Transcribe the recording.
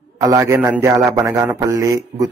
అలాగే నంద్యాల, బనగానపల్లి,